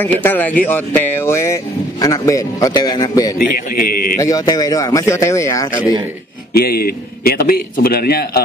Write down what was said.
Kita lagi OTW anak band, OTW anak band. Iya. Lagi OTW doang, masih OTW ya tapi. Iya. Ya, tapi sebenarnya.